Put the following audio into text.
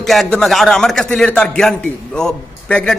একদম। আর আমার কাছ থেকে তার গ্যারান্টি, প্রেগনেন্ট।